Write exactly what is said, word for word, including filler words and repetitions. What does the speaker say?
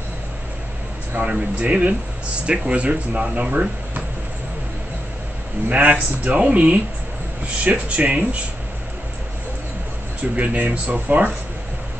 Connor McDavid, Stick Wizards, not numbered. Max Domi, Shift Change. Two good names so far.